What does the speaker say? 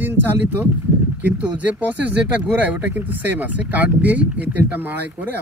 চালিত, কিন্তু যে প্রসেস যেটা ঘোরায় ওটা কিন্তু সেম আছে। কাঠ দিয়েই এই তেলটা মাড়াই করে।